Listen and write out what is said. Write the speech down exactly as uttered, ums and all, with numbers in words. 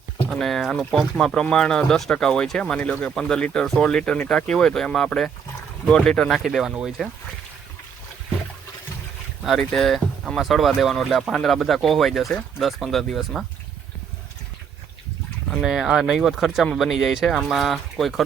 અને આનું પંપમાં પ્રમાણ દસ ટકા હોય છે. માની લો કે પંદર લીટર, સોળ લીટરની ટાંકી હોય તો એમાં આપણે દોઢ લીટર નાખી દેવાનું હોય છે. આ રીતે આમાં સડવા દેવાનું, એટલે આ પાંદડા બધા કોહવાઈ જશે દસ પંદર દિવસમાં. અને આ નહીવત ખર્ચામાં બની જાય છે. આમાં કોઈ ખર્ચ.